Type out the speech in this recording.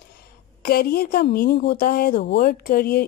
Career का meaning होता है, the word career.